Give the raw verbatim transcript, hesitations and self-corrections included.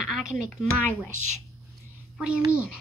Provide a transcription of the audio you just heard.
I can make my wish. What do you mean?